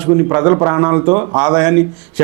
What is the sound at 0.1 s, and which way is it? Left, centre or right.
A man's voice, right.